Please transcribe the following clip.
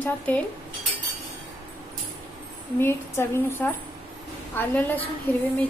तेल, मीठ चवीनुसार, आलं लसूण हिरवी मिरची.